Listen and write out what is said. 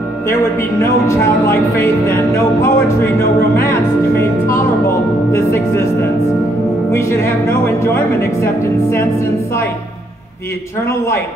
There would be no childlike faith then, no poetry, no romance to make tolerable this existence. We should have no enjoyment except in sense and sight. The eternal light.